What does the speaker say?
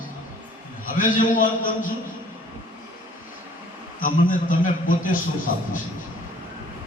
હવે જે હું વાત કરું છું તમને, તમે પોતે સુખ આપી શકો.